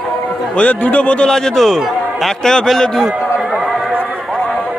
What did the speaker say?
ওদের দুটো বোতল আছে তো, 1 টাকা ফেললে দু।